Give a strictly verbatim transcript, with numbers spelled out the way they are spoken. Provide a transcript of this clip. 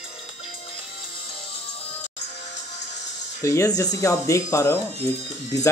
तो यस, जैसे कि आप देख पा रहे हो एक डिजाइन।